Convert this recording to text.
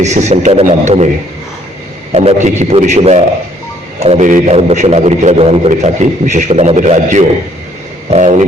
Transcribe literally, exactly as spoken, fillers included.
সেন্টারের মাধ্যমে আমরা কি কি পরিষেবা আমাদের এই ভারতবর্ষের নাগরিকরা গ্রহণ করে থাকি, বিশেষ করে আমাদের রাজ্যেও উনি।